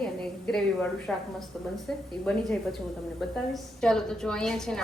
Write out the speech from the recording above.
અને ગ્રેવીવાળું શાક મસ્ત બનશે. એ બની જાય પછી હું તમને બતાવીશ. ચાલો, તો જો અહીંયા છે ને.